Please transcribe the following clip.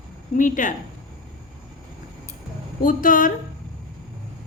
Metre. Uttar.